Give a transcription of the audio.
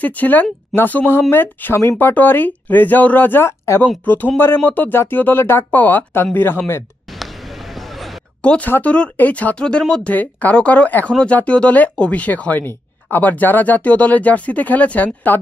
ছিলেন নাসুম আহমেদ, শামীম পাটোয়ারি, রেজাউর রাজা এবং প্রথমবারের মতো জাতীয় দলে ডাক পাওয়া তানভীর আহমেদ। কোচ হাতুরুর এই ছাত্রদের মধ্যে কারো কারো এখনও জাতীয় দলে অভিষেক হয়নি। আবার যারা জাতীয় দলের জার্সিতে খেলেছেন তাদের।